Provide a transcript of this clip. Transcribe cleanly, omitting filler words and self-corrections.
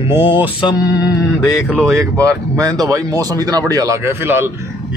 मौसम देख लो एक बार, मैं तो भाई मौसम इतना बढ़िया लगा है फिलहाल।